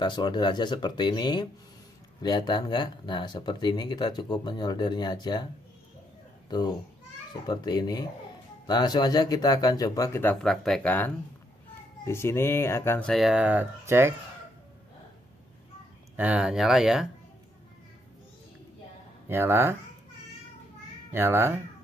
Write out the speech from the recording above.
Kita solder aja seperti ini. Kelihatan nggak? Nah, seperti ini kita cukup menyoldernya aja. Tuh, seperti ini. Langsung aja kita akan coba kita praktekkan. Di sini akan saya cek. Nah, nyala ya. Nyala. Nyala.